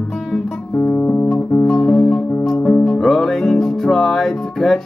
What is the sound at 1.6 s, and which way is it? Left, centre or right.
Music, centre.